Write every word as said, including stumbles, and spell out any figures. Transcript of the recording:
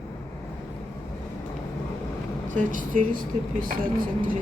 Це чотириста п'ятдесят, це.